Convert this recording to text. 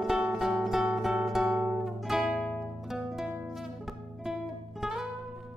(no speech)